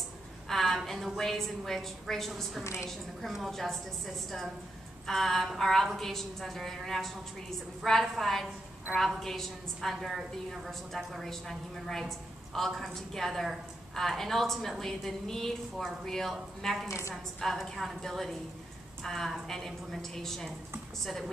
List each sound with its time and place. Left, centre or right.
0.5 s a woman's voice: centre
2.6 s a woman's voice: left
2.9 s a woman's voice: centre